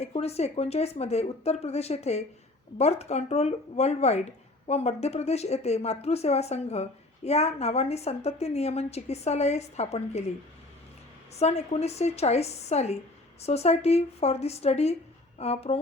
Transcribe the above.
1939मध्ये उत्तर प्रदेश येथे birth control worldwide व मध्य प्रदेश येथे मातृसेवा संघ या नावांनी संतती नियमन चिकित्सालये स्थापन केली. सन 1940 साली Society for the Study.